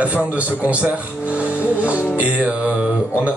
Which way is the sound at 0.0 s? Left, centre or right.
Right.